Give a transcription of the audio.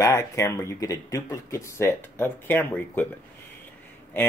Buy a camera, you get a duplicate set of camera equipment.